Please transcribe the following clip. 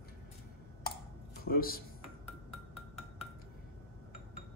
Close.